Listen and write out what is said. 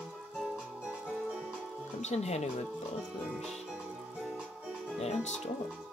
Comes in handy with both of theirs. And store.